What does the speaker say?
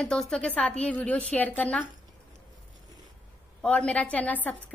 दोस्तों के साथ ये वीडियो शेयर करना और मेरा चैनल सब्सक्राइब।